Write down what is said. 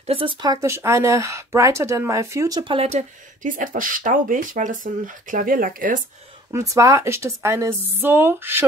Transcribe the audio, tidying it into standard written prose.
Das ist praktisch eine Brighter Than My Future Palette. Die ist etwas staubig, weil das so ein Klavierlack ist. Und zwar ist das eine so schöne.